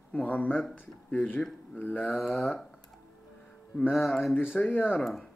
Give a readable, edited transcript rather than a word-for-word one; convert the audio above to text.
Muhammed yecib la. Ma indi seyyara.